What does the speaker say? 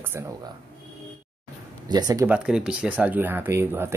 होगा। जैसे कि बात करें पिछले साल जो यहाँ पे 2023।